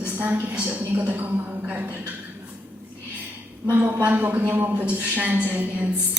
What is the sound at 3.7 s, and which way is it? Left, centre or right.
Speech, right.